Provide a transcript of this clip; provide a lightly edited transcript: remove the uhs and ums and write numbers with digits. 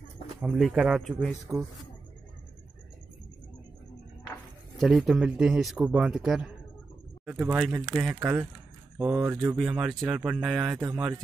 हम लेकर आ चुके हैं इसको। चलिए तो मिलते हैं इसको बांध कर। तो भाई मिलते हैं कल। और जो भी हमारे चैनल पर नया है तो हमारे।